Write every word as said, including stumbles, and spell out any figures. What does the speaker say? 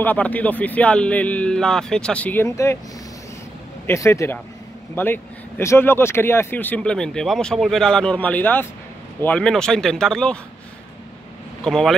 Partido oficial en la fecha siguiente, etcétera, ¿vale? Eso es lo que os quería decir simplemente. Vamos a volver a la normalidad, o al menos a intentarlo. Como